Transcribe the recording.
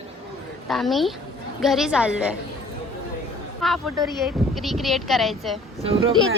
तर आम्ही घरी चाललोय. हा फोटो रिक्रिएट करायचंय.